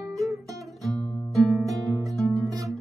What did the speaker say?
(no speech)